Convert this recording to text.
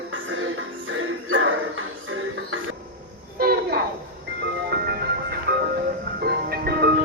Save life.